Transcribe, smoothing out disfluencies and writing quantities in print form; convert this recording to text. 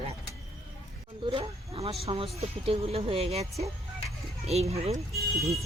বন্ধুরা, আমার সমস্ত পিঠেগুলো হয়ে গেছে। এইভাবে ভিজিয়ে।